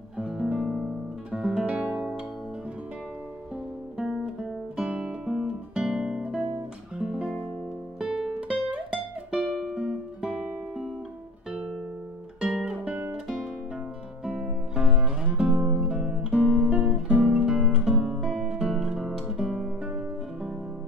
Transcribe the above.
(no speech)